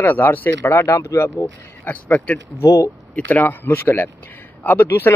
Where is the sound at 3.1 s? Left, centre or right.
Left.